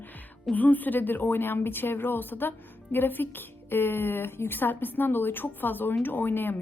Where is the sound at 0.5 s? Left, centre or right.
Left.